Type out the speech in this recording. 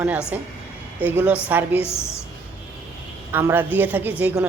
আছে, এগুলো সার্ভিস আমরা দিয়ে থাকি যে কোনো।